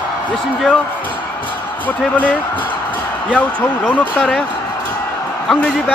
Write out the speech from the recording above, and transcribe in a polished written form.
यसिन्जेल कोठेबलय् याउ छगू रौनक ताराय् अंग्रेजी।